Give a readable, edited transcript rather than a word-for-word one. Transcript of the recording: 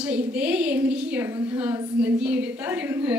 Ідея і мрія, вона з Надією Віталіївною.